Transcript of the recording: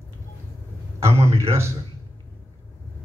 Amo a mi raza.